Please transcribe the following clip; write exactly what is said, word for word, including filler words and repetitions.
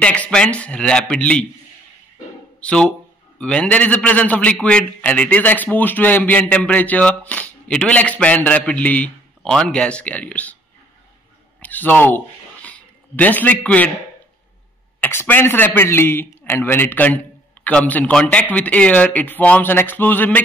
Expands rapidly. So when there is a presence of liquid and it is exposed to ambient temperature, it will expand rapidly on gas carriers. So this liquid expands rapidly, and when it comes in contact with air, it forms an explosive mixture.